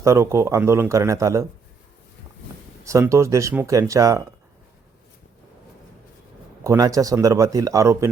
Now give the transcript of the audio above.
रोको आंदोलन करण्यात आलं. संतोष देशमुख यांच्या खुनाच्या संदर्भातील आरोपींना.